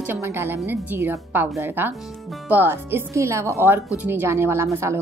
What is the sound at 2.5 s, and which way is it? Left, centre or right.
Speech, right.